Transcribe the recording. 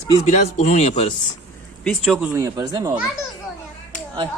Biz biraz uzun yaparız. Biz çok uzun yaparız, değil mi oğlum? Ben de uzun yapıyorum. Ay.